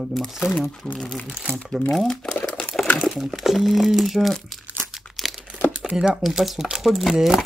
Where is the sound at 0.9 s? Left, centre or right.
Centre.